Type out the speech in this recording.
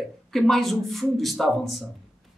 Porque mais um fundo está avançando.